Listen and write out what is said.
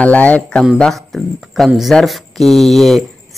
नालायक, कमबख्त, कमज़र्फ़ की ये।